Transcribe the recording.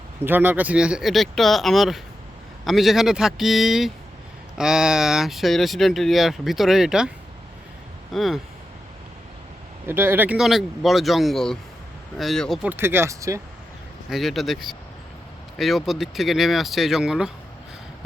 ঝর্ণার কাছে নিয়ে আসে। এটা একটা আমি যেখানে থাকি সেই রেসিডেন্ট এরিয়ার ভিতরে এটা। হ্যাঁ, এটা এটা কিন্তু অনেক বড় জঙ্গল। এই যে ওপর থেকে আসছে, এই যে এটা দেখছি, এই যে ওপর দিক থেকে নেমে আসছে এই জঙ্গলও।